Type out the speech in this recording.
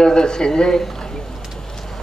Shinde.